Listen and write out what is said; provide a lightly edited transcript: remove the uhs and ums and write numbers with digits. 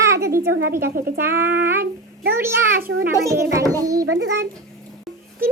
যদি চোঙা পিঠা খেতে চান, দৌড়িয়া আসুন আমাদের বাড়ি বন্ধুগণ।